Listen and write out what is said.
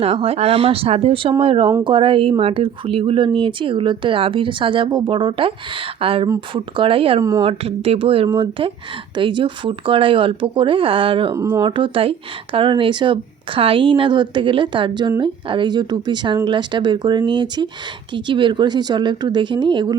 না হয়। আর আমার সাধের সময় রং করা এই মাটির খুলিগুলো নিয়েছি, এগুলোতে আবির সাজাবো বড়টায়, আর ফুট কড়াই আর মঠ দেবো এর মধ্যে। তো এই যে ফুট কড়াই অল্প করে আর মঠও তাই, কারণ এইসব খাই না ধরতে গেলে, তার জন্যই। আর এই যে টুপি সানগ্লাসটা বের করে নিয়েছি, কি কি বের করেছি চলো একটু দেখে নিই। এগুলো।